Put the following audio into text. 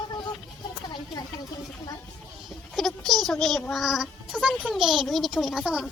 한국 캐릭터가 인기 많다니 기분 좋구만. 그 루피 저기 뭐야 초산품계 루이비통이라서.